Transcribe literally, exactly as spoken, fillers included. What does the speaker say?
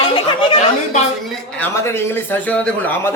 আমি ইংলিশ, আমাদের ইংলিশ শাসন দেখুন আমাদের।